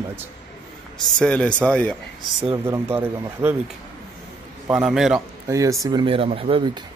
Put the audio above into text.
CLS هي 6000 درهم ضريبة، مرحبا بك. باناميرا هي السي بن ميرا، مرحبا بك.